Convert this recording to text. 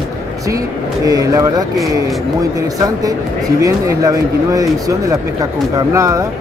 Sí, la verdad que muy interesante, si bien es la 29 edición de la pesca con carnada.